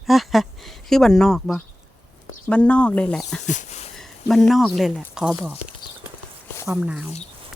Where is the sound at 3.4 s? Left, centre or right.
Left.